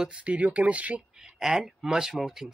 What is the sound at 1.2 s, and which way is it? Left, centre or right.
Speech, centre.